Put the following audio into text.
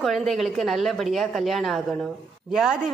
குழந்தைகளுக்கு நல்லபடியா கல்யாணம் ஆகணும், வியாதி.